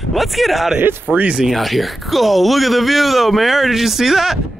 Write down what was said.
Let's get out of here. It's freezing out here. Oh, look at the view though, Mayor. Did you see that?